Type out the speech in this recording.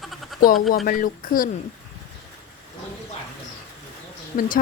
กลัววัวมันลุกขึ้น มันช